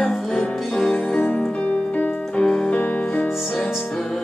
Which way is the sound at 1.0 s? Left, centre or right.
Left.